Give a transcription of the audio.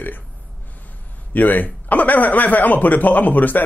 You know what I mean? I'm gonna put a stat.